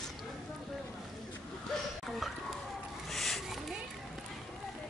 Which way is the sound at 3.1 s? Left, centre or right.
Centre.